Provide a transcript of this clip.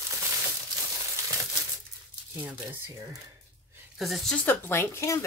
canvas here. Because it's just a blank canvas.